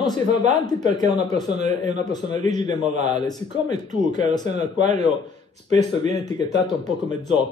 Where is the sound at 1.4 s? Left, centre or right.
Right.